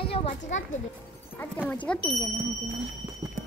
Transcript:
間違ってる。あって間違ってんじゃない、本当に。